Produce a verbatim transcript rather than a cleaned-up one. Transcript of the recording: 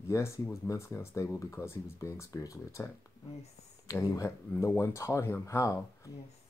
Yes, he was mentally unstable because he was being spiritually attacked. Yes. And he had, no one taught him how Yes.